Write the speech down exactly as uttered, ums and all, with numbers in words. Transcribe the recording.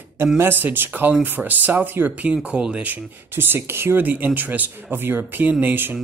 A message calling for a South European coalition to secure the interests of European nations.